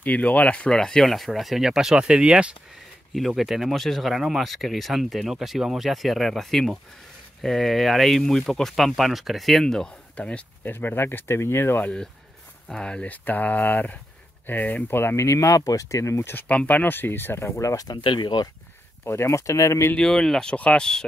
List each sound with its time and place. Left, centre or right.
0.0 s speech: centre
3.2 s speech: centre; by 11.8 s left
11.8 s speech: centre; by 15.2 s left
15.2 s speech: left
16.3 s speech: left
17.8 s speech: left
19.0 s speech: left
20.0 s speech: centre